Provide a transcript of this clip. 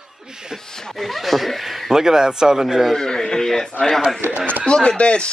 Look at that southern drink. Wait, yes, I know how to do it. Look at that.